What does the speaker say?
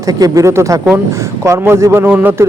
থেকে বিরত থাকুন। কর্মজীবনে উন্নতির।